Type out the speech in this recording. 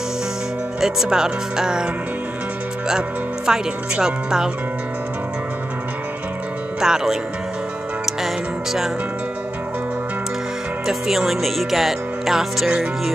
It's about fighting. It's about battling, and the feeling that you get after you